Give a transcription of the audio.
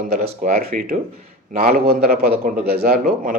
100 square feet, 411 గజాల్లో మనకు.